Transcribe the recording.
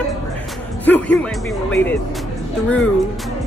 So we might be related through.